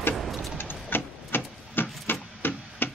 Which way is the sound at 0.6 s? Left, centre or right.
Left.